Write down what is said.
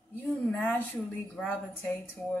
You naturally gravitate towards